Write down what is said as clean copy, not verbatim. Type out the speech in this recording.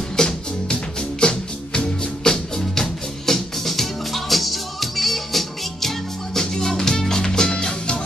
People always told me, be careful what you do. Don't go.